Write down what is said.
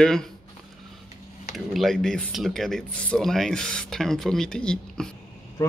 Do like this, look at it, so nice. Time for me to eat.